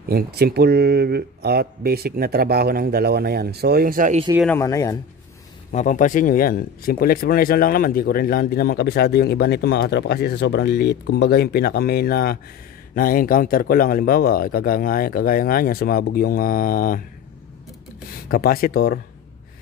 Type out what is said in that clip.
Yung simple at basic na trabaho ng dalawa na yan. So yung sa ECU naman, ayan, mapapansin nyo yan. Simple explanation lang naman, di ko rin lang din naman kabisado yung iba nito mga katropa kasi sa sobrang liliit. Kumbaga yung pinaka main na na-encounter ko lang, halimbawa, kagaya nga niya, sumabog yung capacitor.